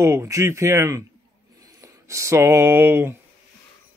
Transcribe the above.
GPM. So.